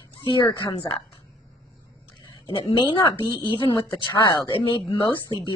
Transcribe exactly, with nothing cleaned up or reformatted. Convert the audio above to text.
Fear comes up. And it may not be even with the child. It may mostly be